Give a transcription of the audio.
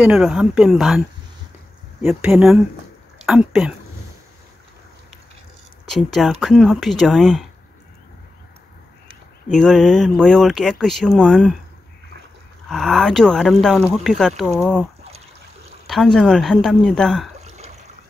뺨으로 한 뺨 반, 옆에는 한 뺨. 진짜 큰 호피죠. 이걸 모욕을 깨끗이 하면 아주 아름다운 호피가 또 탄생을 한답니다.